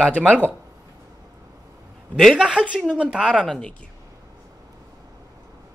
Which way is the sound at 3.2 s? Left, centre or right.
Centre.